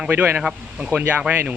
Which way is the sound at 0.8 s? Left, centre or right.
Right.